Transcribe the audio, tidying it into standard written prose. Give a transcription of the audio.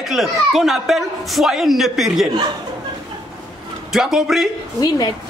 Qu'on appelle foyer népérien. Tu as compris? Oui, maître.